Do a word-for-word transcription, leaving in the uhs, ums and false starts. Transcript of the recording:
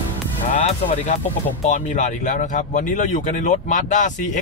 ครับ สวัสดีครับ พบกับผมปอนมีหลาดอีกแล้วนะครับ วันนี้เราอยู่กันในรถ Mazda ซี เอ็กซ์